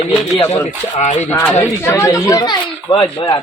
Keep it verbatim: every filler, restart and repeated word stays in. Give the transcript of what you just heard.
બેસીએ આપણે. આ એ રિક્ષા, રિક્ષા બેસીએ. બસ બસ.